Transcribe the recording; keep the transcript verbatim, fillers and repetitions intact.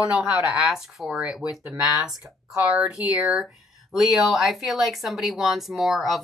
Don't know how to ask for it with the mask card here. Leo, I feel like somebody wants more of